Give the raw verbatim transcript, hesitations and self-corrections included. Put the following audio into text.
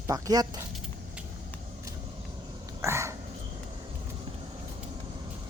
Pakyat. Ah.